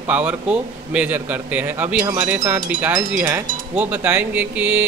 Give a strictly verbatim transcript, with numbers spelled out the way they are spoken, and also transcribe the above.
Power को major करते हैं। अभी हमारे साथ विकास जी हैं, वो बताएंगे कि।